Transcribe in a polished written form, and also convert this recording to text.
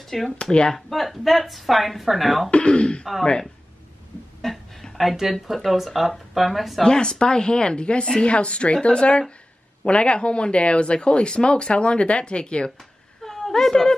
Too. Yeah. But that's fine for now. Right. I did put those up by myself. Yes, by hand. You guys see how straight those are? When I got home one day, I was like, holy smokes, how long did that take you? I did it